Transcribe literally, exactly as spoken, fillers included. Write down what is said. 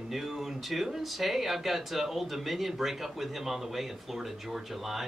Noon Tunes. Hey, I've got uh, Old Dominion, Break Up With Him on the way in Florida Georgia Line.